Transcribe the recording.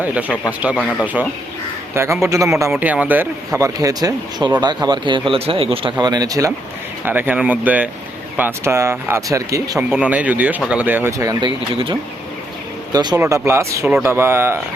এটা সহ 5টা, ভাঙাটা সহ। তো এখন পর্যন্ত মোটামুটি আমাদের খাবার খেয়েছে 16টা খাবার খেয়ে ফেলেছে। 21টা খাবার এনেছিলাম, আর এখানের মধ্যে 5টা আছে আর কি, সম্পূর্ণ নেই যদিও, সকালে দেওয়া হয়েছে এখান থেকে কিছু কিছু। তো 16টা প্লাস, 16টা বা